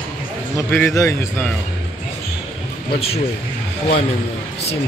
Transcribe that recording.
Ну передай, не знаю. Большой, пламенно, всем.